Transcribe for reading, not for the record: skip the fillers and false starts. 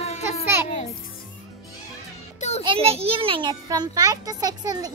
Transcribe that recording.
To 6. In the evening, it's from 5 to 6 in the